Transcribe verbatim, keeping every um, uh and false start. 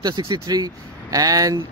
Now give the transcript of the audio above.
sixty-three and.